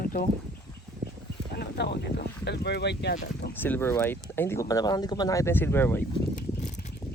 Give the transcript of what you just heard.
Ito. Ano tawag dito? Silver white yata to. Silver white. Ay, hindi ko pa nakita yung silver white.